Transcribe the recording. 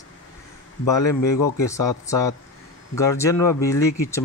वाले मेघों के साथ साथ गर्जन व बिजली की चमक।